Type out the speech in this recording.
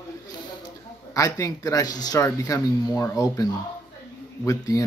I think that I should start becoming more open with the